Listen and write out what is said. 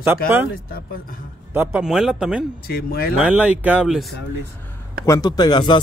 Tapa. Cables, tapas, ajá. Tapa, muela también. Sí, muela. Muela y cables. Y cables. ¿Cuánto te gastaste?